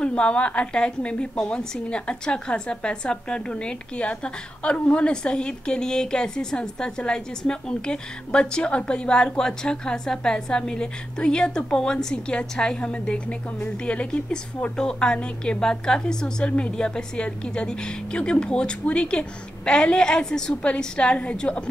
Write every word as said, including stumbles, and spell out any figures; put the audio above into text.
Pulwama attack में भी पवन सिंह ने अच्छा खासा पैसा अपना डोनेट किया था और उन्होंने शहीद के लिए एक ऐसी संस्था चलाई जिसमें उनके बच्चे और परिवार को अच्छा खासा पैसा मिले। तो यह तो पवन सिंह की अच्छाई हमें देखने को मिलती है। लेकिन इस फोटो आने के बाद काफ़ी सोशल मीडिया पर शेयर की जा रही, क्योंकि भोजपुरी के पहले ऐसे सुपरस्टार हैं जो अपने।